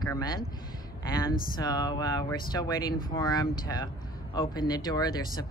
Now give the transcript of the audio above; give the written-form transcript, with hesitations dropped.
Ackerman. And so we're still waiting for them to open the door. They're supposed